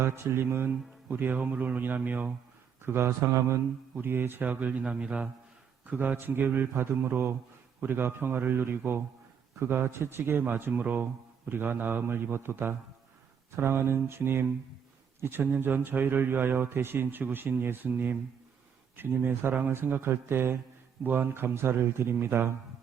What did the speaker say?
찔림은 우리의 허물을 인하며 그가 상함은 우리의 죄악을 인함이라. 그가 징계를 받음으로 우리가 평화를 누리고 그가 채찍에 맞음으로 우리가 나음을 입었도다. 사랑하는 주님, 2000년 전 저희를 위하여 대신 죽으신 예수님, 주님의 사랑을 생각할 때 무한 감사를 드립니다.